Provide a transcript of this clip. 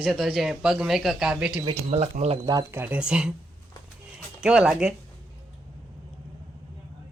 તો હજી પગ મેં કા બેઠી બેઠી મલક મલક દાંત કાઢે છે. કેવો લાગે?